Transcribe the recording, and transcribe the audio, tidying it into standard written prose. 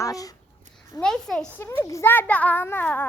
Neyse, şimdi güzel bir anı.